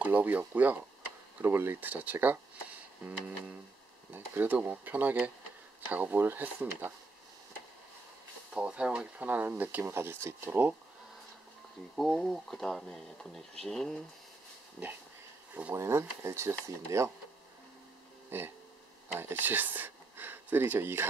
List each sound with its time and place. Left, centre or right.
0.0 s speech: right
8.5 s speech: centre
9.8 s speech: right
11.9 s speech: centre
15.7 s speech: right
18.3 s speech: right